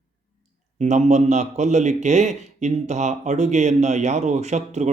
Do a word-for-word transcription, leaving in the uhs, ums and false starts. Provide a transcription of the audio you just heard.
ನಮ್ಮನ್ನು ಕೊಲ್ಲಲಿಕ್ಕೆ ಇಂತಹ ಅಡುಗೆಯನ್ನು ಯಾರೋ ಶತ್ರುಗಳು.